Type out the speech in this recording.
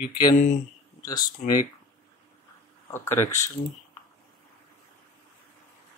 You can just make a correction.